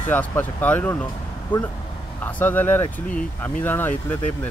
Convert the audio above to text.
आसपाक शकता, I don't know. पूण आसा जाल्यार एक्चुली आमी जाणा इतले तेंप.